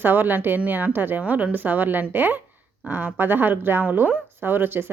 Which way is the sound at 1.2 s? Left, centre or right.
Right.